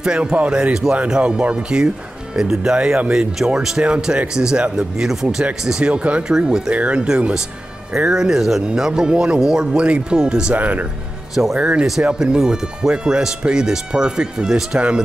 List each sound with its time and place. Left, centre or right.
0.0 s speech: centre
5.4 s speech: right
6.3 s speech: centre
6.7 s speech: right
10.5 s speech: right
11.5 s speech: centre